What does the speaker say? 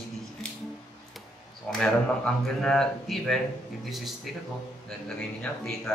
So, kung meron mang angle na given, if this is theta 2, then lagay niyo theta.